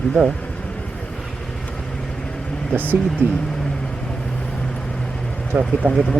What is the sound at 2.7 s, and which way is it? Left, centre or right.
Speech, right.